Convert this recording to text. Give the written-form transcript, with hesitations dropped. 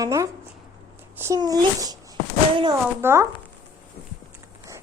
Yani. Şimdilik öyle oldu.